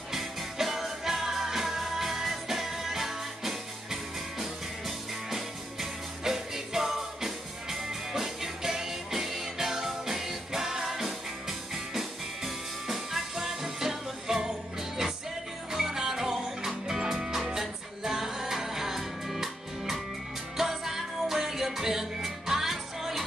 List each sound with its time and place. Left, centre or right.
0.1 s music: centre